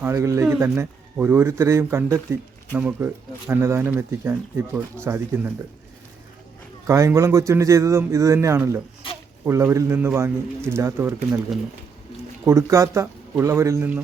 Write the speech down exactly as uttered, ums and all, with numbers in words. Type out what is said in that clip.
ആളുകളിലേക്ക് തന്നെ ഓരോരുത്തരെയും കണ്ടെത്തി നമുക്ക് അന്നദാനം എത്തിക്കാൻ ഇപ്പോൾ സാധിക്കുന്നുണ്ട്. കായംകുളം കൊച്ചുണ്ണി ചെയ്തതും ഇത് തന്നെയാണല്ലോ. ഉള്ളവരിൽ നിന്ന് വാങ്ങി ഇല്ലാത്തവർക്ക് നൽകുന്നു, കൊടുക്കാത്ത ഉള്ളവരിൽ നിന്നും.